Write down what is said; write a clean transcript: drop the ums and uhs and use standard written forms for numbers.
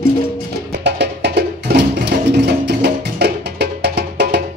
(no speech)